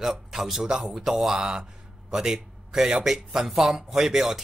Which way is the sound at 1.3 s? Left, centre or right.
Right.